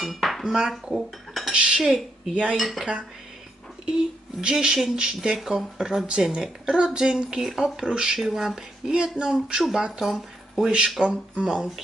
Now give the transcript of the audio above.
Maku, 3 jajka i 10 deko rodzynek. Rodzynki opruszyłam jedną czubatą łyżką mąki.